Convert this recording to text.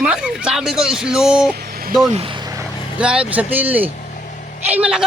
Man, sabi ko slow down. Drive sa pili. Eh, malaga.